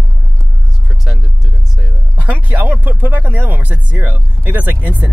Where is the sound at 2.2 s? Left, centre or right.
Right.